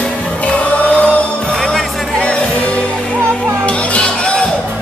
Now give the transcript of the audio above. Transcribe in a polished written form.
Everybody sit here.